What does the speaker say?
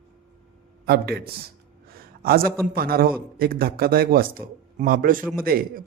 Updates. आज आपण पाहणार आहोत एक धक्कादायक वास्तव. महाबळेश्वरमध्ये.